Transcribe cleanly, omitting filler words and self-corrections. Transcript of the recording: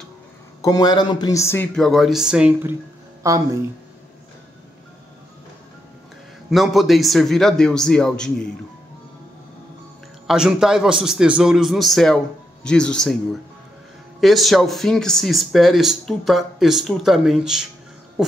Como era no princípio, agora e sempre. Amém. Não podeis servir a Deus e ao dinheiro. Ajuntai vossos tesouros no céu, diz o Senhor. Este é o fim que se espera estultamente, o